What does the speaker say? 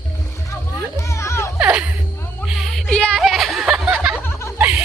เฮียเห็น